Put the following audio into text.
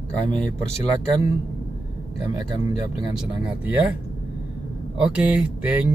Kami persilakan, kami akan menjawab dengan senang hati ya. Oke, thank.